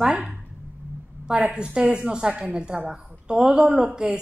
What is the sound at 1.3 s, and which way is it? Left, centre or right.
A woman's voice, right.